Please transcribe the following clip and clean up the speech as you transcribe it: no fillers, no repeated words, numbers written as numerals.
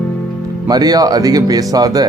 மரியா அதிகம் பேசாத.